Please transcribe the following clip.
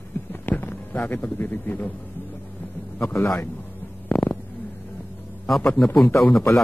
Sa akin pagriretiro. Akalain mo. 40 taon na pala.